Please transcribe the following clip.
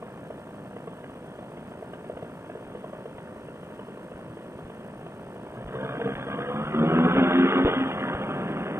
(no speech)